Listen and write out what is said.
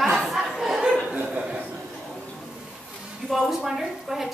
You've always wondered? Go ahead.